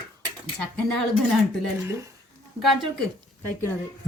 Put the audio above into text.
ചക്കന്റെ ആള് ബനാണ് ലല്ലു. കാണിച്ചു കൊടുക്ക് കഴിക്കണത്.